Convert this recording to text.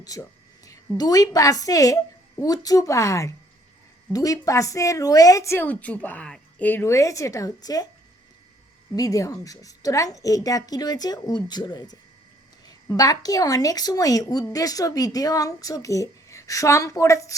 দুই পাশে উঁচু পাহাড়, দুই পাশে রয়েছে উঁচু পাহাড়, এই রয়েছেটা হচ্ছে বিধেয় অংশ। সুতরাং এইটা কি রয়েছে? উহ্য রয়েছে। বাক্যে অনেক সময় উদ্দেশ্য বিধেয় অংশকে।